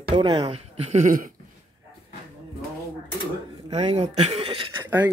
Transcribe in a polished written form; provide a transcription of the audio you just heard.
Throw down. I ain't gonna.